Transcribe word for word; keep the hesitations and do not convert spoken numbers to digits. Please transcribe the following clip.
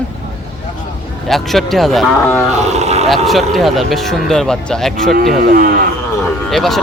একষট্টি হাজার, একষট্টি হাজার। বেশ সুন্দর বাচ্চা, একষট্টি হাজার। এ পাশে।